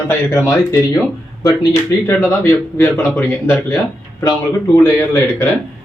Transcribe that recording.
இருக்கிற மாதிரி தெரியும். பட் நீங்கள் ப்ளீட்டடில் தான் வியர் பண்ண போறீங்க. இந்த இருக்கு இல்லையா? இப்போ நான் உங்களுக்கு 2 லேயரில் எடுக்கிறேன்.